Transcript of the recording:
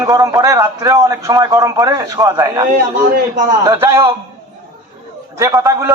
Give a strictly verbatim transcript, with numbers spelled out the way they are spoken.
গরম পড়ে, রাত্রেও অনেক সময় গরম পড়ে, শোয়া যায় না। তো যাই হোক, যে কথাগুলো।